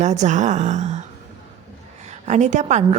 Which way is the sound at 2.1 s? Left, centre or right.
Right.